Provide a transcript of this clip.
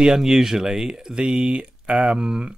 Unusually, the